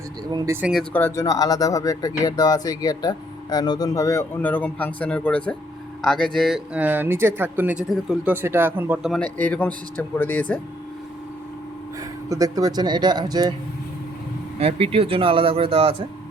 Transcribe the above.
এবং ডিসএঙ্গেজ করার জন্য আলাদাভাবে একটা গিয়ার দেওয়া আছে। এই গিয়ারটা নতুনভাবে অন্যরকম ফাংশনের করেছে। আগে যে নিচে থাকতো, নিচে থেকে তুলতো, সেটা এখন বর্তমানে এইরকম সিস্টেম করে দিয়েছে। তো দেখতে পাচ্ছেন এটা হচ্ছে পিটিওর জন্য আলাদা করে দেওয়া আছে।